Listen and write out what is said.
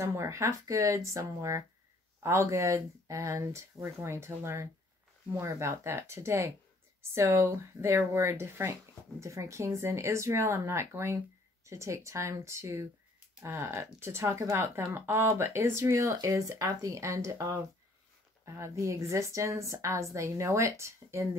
Some were half good, some were all good, and we're going to learn more about that today. So there were different kings in Israel. I'm not going to take time to talk about them all, but Israel is at the end of the existence as they know it in